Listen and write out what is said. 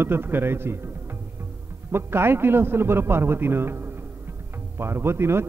करायची. मग काय केलं असेल बरं पार्वतीनं? पार्वतीनं.